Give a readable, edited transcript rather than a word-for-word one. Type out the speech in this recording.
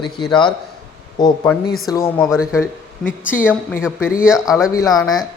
வருகிறார் ஓ பன்னீர்செல்வம் அவர்கள். நிச்சயம் மிகப்பெரிய அளவிலான.